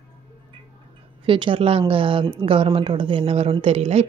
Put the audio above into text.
ஃப்யூச்சரில் அங்கே கவர்மெண்ட்டோடது என்ன வரும்னு தெரியல.